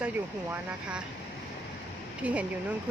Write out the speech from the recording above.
จ้าอยู่หัวนะคะ ที่เห็นอยู่นู่น